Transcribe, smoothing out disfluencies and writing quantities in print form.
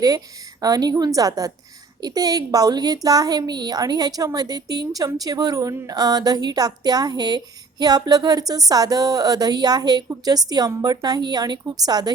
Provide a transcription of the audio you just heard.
निघून जातात. इथे एक बाउल घेतला आहे मी आणि ह्याच्यामध्ये 3 चमचे भरून दही टाकते आहे. हे आपलं घरचं साधं दही आहे, खूप जास्ती आंबट नाही आणि खूप साधं.